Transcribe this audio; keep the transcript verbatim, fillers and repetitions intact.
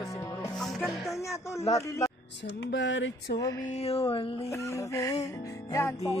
Ang ganda niya, tol. Somebody told me you are leaving. Yan,